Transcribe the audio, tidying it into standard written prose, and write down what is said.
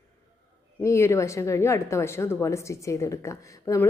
ഇനി ഈ ഒരു വശം കഴിഞ്ഞു അടുത്ത വശം ഇതുപോലെ സ്റ്റിച്ച് ചെയ്തെടുക്കുക. അപ്പോൾ നമ്മൾ